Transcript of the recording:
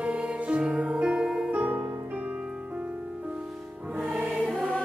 You. May